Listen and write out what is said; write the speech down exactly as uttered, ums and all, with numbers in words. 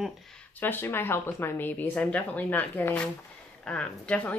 Especially my help with my maybes. I'm definitely not getting, um, definitely.